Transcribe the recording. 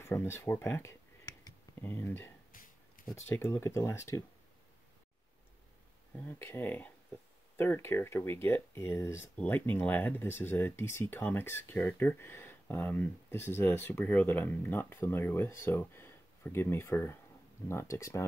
From this 4-pack. And let's take a look at the last two. Okay, the third character we get is Lightning Lad. This is a DC Comics character. This is a superhero that I'm not familiar with, so forgive me for not expounding.